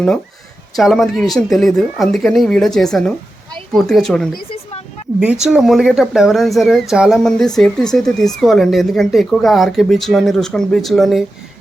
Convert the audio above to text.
చాలామందికి ఈ విషయం తెలియదు, అందుకని ఈ వీడియో చేశాను. పూర్తిగా చూడండి. బీచ్లో మునిగేటప్పుడు ఎవరైనా సరే చాలామంది సేఫ్టీస్ అయితే తీసుకోవాలండి. ఎందుకంటే ఎక్కువగా ఆర్కే బీచ్లోని, రుషికొండ బీచ్లోని